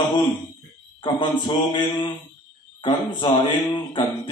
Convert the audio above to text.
Hun ka hman chhungin kan zain kan.